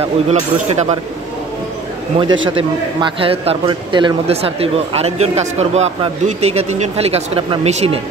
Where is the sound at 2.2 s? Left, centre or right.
Right.